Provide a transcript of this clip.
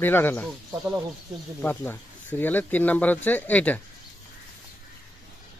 ঢিলা ঢালা, পাতলা, খুব পাতলা। সিরিয়ালের 3 নাম্বার হচ্ছে এইটা।